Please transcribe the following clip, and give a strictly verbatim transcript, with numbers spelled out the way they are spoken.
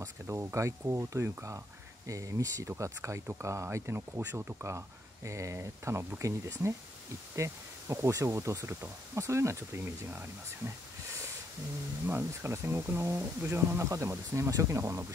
ますけど、外交というか、えー、密使とか使いとか相手の交渉とか、えー、他の武家にですね行って、まあ、交渉事をすると、まあ、そういうようなちょっとイメージがありますよね。えーまあ、ですから戦国の武将の中でもですね、まあ、初期の方の武